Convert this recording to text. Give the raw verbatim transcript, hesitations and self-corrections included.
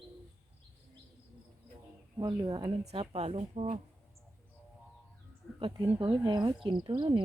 บ่เหลืออันนั้นสาป่าหลวงพ่อ กฐินของไทยมากินตัวนี่